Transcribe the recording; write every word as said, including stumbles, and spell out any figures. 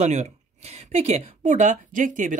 Kullanıyorum. Peki burada Jack diye bir